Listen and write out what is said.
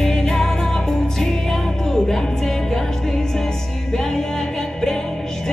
Меня на пути, я туда, где каждый за себя, я как прежде.